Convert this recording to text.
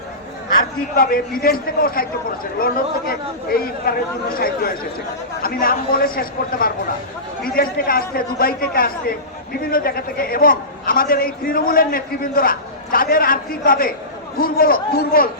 আর্থিকভাবে বিদেশ থেকেও সাহায্য করেছেন, লন্ডন থেকে এই ইফতারের জন্য সাহায্য এসেছে। আমি নাম বলে শেষ করতে পারবো না। বিদেশ থেকে আসছে, দুবাই থেকে আসছে, বিভিন্ন জায়গা থেকে। এবং আমাদের এই তৃণমূলের নেতৃবৃন্দরা যাদের আর্থিকভাবে দুর্বল।